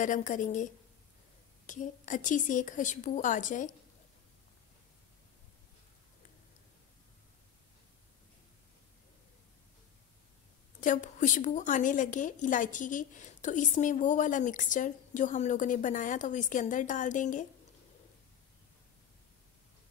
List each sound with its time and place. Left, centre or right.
0.0 s a woman's voice: left
1.7 s a woman's voice: left
10.8 s a woman's voice: left